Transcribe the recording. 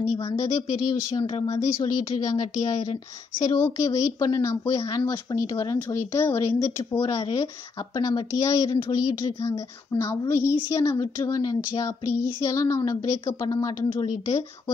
நீ வந்ததே பெரிய விஷயன்ற மாதிரி சொல்லிட்டு இருக்காங்க டியாயிரன். சரி ஓகே வெயிட் பண்ணு, நான் போய் ஹேண்ட் வாஷ் பண்ணிட்டு வரேன்னு சொல்லிட்டு அவர் எந்திரிச்சு போகிறாரு. அப்போ நம்ம டியாயிரன் சொல்லிட்டு இருக்காங்க, உன்னை அவ்வளோ ஈஸியாக நான் விட்டுருவேன்னு நினச்சியா, அப்படி ஈஸியாலாம் நான் உன்னை பிரேக்கப் பண்ண மாட்டேன்னு சொல்லிட்டு.